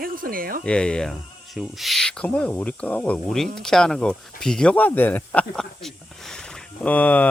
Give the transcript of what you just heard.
태국선이에요? 예. 시커먼요. 우리 거하고 우리 이렇게 하는 거 비교가 안 되네.